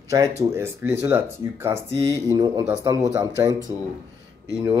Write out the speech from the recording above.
Try to explain so that you can still, understand what I'm trying to,